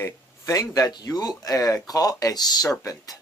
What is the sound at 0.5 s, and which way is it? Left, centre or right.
Speech, left.